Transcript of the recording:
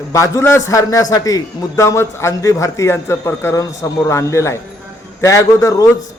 बाजूला सारण्यासाठी मुद्दामच अंजली भारती यांचं प्रकरण समोर आणलेलं आहे. त्या अगोदर रोज.